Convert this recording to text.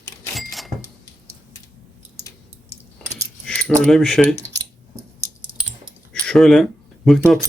Şöyle bir şey. Şöyle mıknatıs.